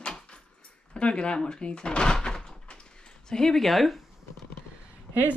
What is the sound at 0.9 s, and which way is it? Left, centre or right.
Speech, left.